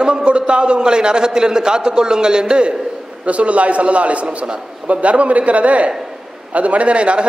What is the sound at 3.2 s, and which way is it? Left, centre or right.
A man's voice, right.